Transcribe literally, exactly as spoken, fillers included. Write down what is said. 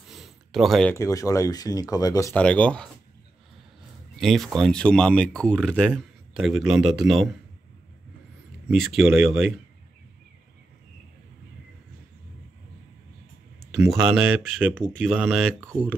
Trochę jakiegoś oleju silnikowego starego. I w końcu mamy, kurde, tak wygląda dno miski olejowej. Dmuchane, przepłukiwane, kurde.